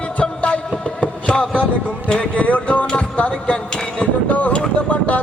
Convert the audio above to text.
পিছনটাই। সকালে ঘুম থেকে ওঠো, নাস্তার ক্যান্টিনে জোটো, হুটো পাটা।